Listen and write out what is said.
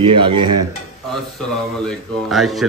ये आगे हैं। अस्सलाम वालेकुम।